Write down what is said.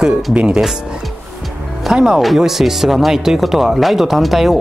く便利です。タイマーを用意する必要がないということは、ライト単体を